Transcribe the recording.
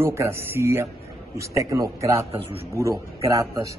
Burocracia, os tecnocratas, os burocratas.